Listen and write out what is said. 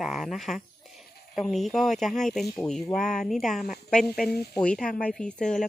านะคะ ตรงนี้ก็จะให้เป็นปุ๋ยวานิดามาเป็นปุ๋ยทางใบฟีเซอร์แล้ว